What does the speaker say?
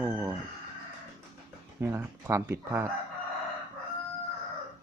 นี่นะครับความผิดพลาด